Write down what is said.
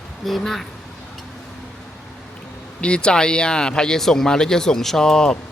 ดีมาก ดีใจอ่ะ พายายส่งมาแล้วยายส่งชอบ